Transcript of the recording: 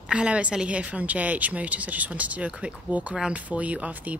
Hello, it's Ellie here from JH Motors. I just wanted to do a quick walk around for you of the